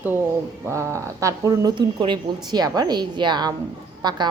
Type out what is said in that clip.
তো তারপর নতুন করে বলছি আবার, এই যে আম পাকা।